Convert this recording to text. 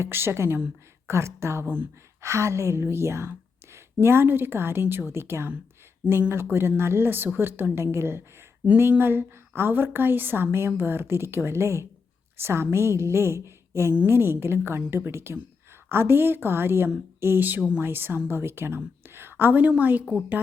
രക്ഷകനും കർത്താവും. ഹല്ലേലൂയ. ഞാനൊരു കാര്യം ചോദിക്കാം. നിങ്ങൾക്കൊരു നല്ല സുഹൃത്തുണ്ടെങ്കിൽ നിങ്ങൾ അവർക്കായി സമയം വേർതിരിക്കുമല്ലേ? സമയമില്ലേ? എങ്ങനെയെങ്കിലും കണ്ടുപിടിക്കും. അതേ കാര്യം യേശുവുമായി സംഭവിക്കണം. അവനുമായി.